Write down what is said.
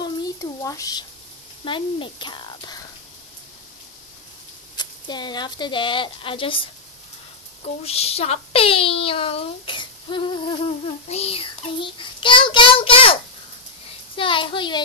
For me to wash my makeup. Then after that, I just go shopping. Go, go, go! So I hope you